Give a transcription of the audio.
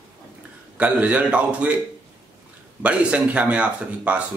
कल result out हुए, बड़ी संख्या में आप सभी पास हुए।